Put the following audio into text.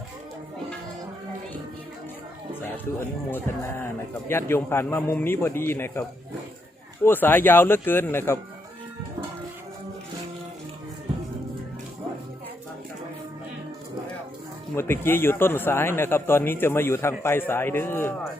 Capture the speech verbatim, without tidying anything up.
สาธุอนุโมทนานะครับญาติโยมผ่านมามุมนี้พอดีนะครับ โอ้สายยาวเหลือเกินนะครับ เมื่อตะกี้อยู่ต้นสายนะครับ ตอนนี้จะมาอยู่ทางปลายสายเด้อ